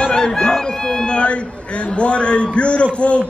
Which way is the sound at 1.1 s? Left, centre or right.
Left.